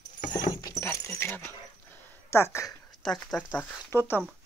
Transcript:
Підперти треба. Так. Хто там?